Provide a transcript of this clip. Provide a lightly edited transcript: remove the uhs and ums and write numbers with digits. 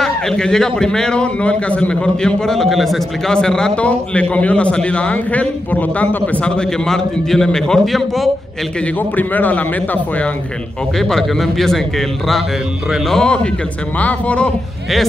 El que llega primero, no el que hace el mejor tiempo, era lo que les explicaba hace rato. Le comió la salida a Ángel, por lo tanto, a pesar de que Martín tiene mejor tiempo, el que llegó primero a la meta fue Ángel, ¿ok? Para que no empiecen que el reloj y que el semáforo es.